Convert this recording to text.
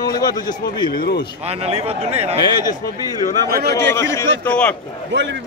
Livadu gdje smo bili, druže. A na livadu ne, E, gdje smo bili, nama je trebalo da širite ovako. Bolje bi.